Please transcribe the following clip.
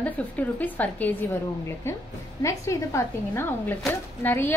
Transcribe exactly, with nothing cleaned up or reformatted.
வந்து fifty rupees per KG வரும் உங்களுக்கு. நெக்ஸ்ட் இது பார்த்தீங்கன்னா உங்களுக்கு நிறைய.